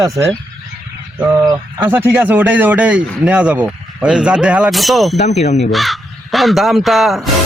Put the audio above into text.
আছে তো। আচ্ছা ঠিক আছে, ওটাই ওটাই নেওয়া যাবো। ওই যা দেখা লাগবে তো। দাম কিরম নিব? এখন দামটা।